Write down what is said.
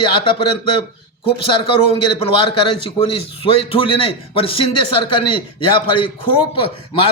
आतापर्यंत खूप सरकार होऊन गेले, पण वारकऱ्यांची कोणी सोय ठेवली नाही. पण शिंदे सरकारने या फाळी खूप.